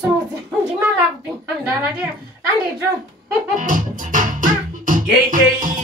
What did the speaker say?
Ndimama kupinda mudhara andito. Yeah.